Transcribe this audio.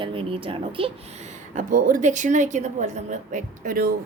വേണ്ടിയിട്ടാണ്. ഓക്കെ, അപ്പോൾ ഒരു ദക്ഷിണ വയ്ക്കുന്ന പോലെ നമ്മൾ ഒരു